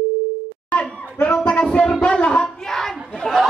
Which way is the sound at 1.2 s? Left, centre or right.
Left.